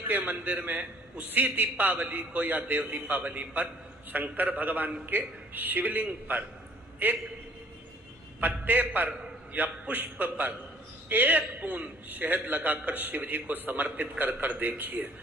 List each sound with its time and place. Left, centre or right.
0.2 s a man's voice: right
8.4 s a man's voice: right